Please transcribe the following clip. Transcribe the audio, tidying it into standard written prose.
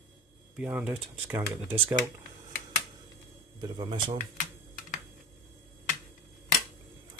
Behind it, I just can't get the disc out. Bit of a mess on.